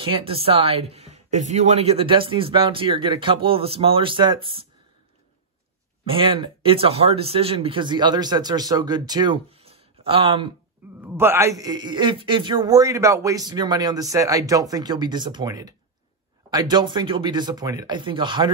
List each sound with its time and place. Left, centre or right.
0.0 s a man's voice: centre
6.0 s a man's voice: centre